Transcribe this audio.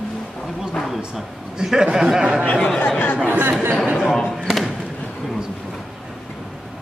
It wasn't really a sacrifice. Queen wasn't trouble.